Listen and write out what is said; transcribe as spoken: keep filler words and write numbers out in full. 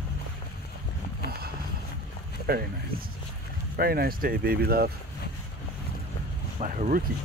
Very nice. Very nice day, baby love. My Haruki.